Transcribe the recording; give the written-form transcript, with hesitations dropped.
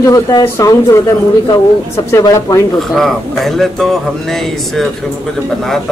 जो होता है, सॉन्ग जो होता है मूवी का, वो सबसे बड़ा पॉइंट होता है। हाँ, पहले तो हमने इस फिल्म को जब बनाया था।